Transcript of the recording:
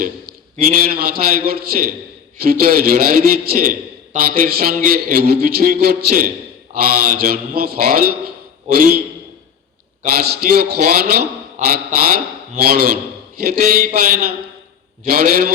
পিনের মাথায় করছে, সুতোয় জোড়াই দিচ্ছে, তাঁতের সঙ্গে এগু পিছুই করছে। আজন্ম ফল ওই কাজটিও খোয়ানো আর তার মরণ, খেতেই পায় না। জ্বরের।